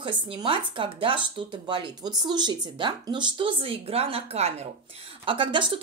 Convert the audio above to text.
Снимать, когда что-то болит. Вот слушайте, да, ну что за игра на камеру? А когда что-то